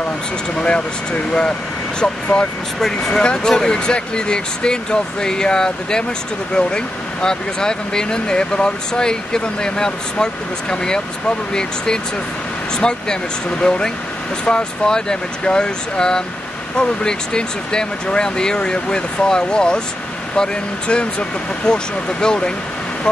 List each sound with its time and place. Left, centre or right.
0.6 s speech: left
2.8 s speech: centre
20.9 s speech: left